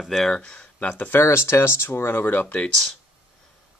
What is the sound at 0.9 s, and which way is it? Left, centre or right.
Speech, left.